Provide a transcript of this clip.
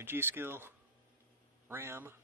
G-Skill RAM.